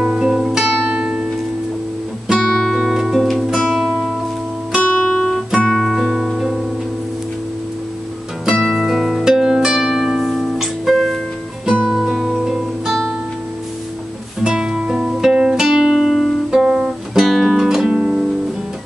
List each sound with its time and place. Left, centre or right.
0.0 s music: centre
2.3 s music: centre
4.9 s guitar: centre
5.6 s music: centre
8.7 s harp: centre
11.6 s music: centre
11.9 s music: centre
14.4 s music: centre
17.9 s music: right